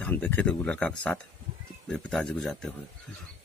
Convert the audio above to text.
हम देखे थे वो लड़का के साथ मेरे पिताजी को जाते हुए।